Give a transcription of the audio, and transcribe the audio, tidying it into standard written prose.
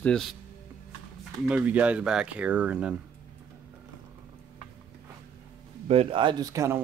Just move you guys back here, and then, but I just kind of